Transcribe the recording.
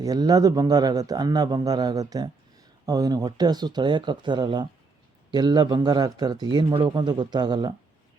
ಎಲ್ಲದೂ ಬಂಗಾರ ಆಗುತ್ತೆ, ಅನ್ನ ಬಂಗಾರ ಆಗುತ್ತೆ. ಅವಾಗಿನ ಹೊಟ್ಟೆ ಹಸಿವು ತಡೆಯೋಕ್ಕಾಗ್ತಾಯಿರಲ್ಲ, ಎಲ್ಲ ಬಂಗಾರ ಆಗ್ತಾಯಿರುತ್ತೆ. ಏನು ಮಾಡಬೇಕು ಅಂತ ಗೊತ್ತಾಗಲ್ಲ.